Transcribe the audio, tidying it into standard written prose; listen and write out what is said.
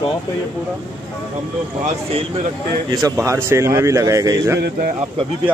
Shop है ये पूरा, हम लोग बाहर सेल में रखते हैं। ये सब बाहर सेल में भी लगाए गए। सेल में रहता है, आप कभी भी।